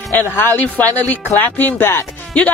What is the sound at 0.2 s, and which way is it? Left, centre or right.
Speech, left.